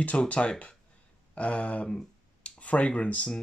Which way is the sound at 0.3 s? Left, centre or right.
Left.